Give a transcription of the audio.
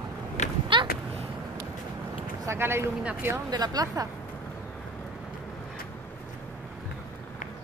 Saca la iluminación de la plaza.